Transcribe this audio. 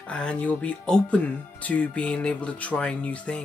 And you'll be open to being able to try new things.